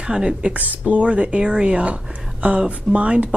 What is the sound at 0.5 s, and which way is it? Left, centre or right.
Speech, right.